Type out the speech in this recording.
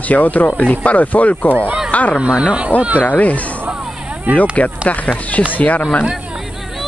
Hacia otro, el disparo de Folco, Arman, ¿no? Otra vez lo que ataja Jesse Arman.